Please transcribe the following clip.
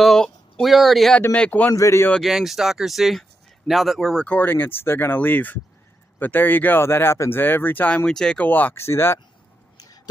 So we already had to make one video of Gangstalker. See? Now that we're recording, they're gonna leave. But there you go. That happens every time we take a walk. See that?